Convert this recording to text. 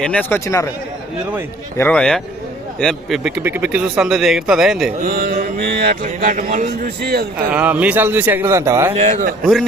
ఎన్ని వేసుకొచ్చినారు? 20. 20. ఏం బిక్కి బిక్కి బిక్కి చూస్తుంది, అది ఎగురుతుందా ఏంది? మీ అట్లా కట్టమల్లని చూసి. మీసాలు చూసి ఎగురుదంటావా? లేదు. ఊరిని.